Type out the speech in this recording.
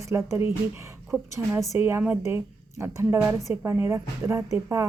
असला तरीही खूप छान असे यामध्ये थंडगार असे पाणी राहते. पहा.